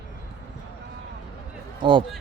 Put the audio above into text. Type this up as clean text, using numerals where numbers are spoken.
Hop.